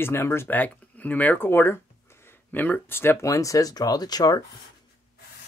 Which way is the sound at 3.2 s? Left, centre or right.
Left.